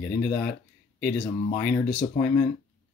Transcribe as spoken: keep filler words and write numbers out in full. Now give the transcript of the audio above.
Get into that. It is a minor disappointment.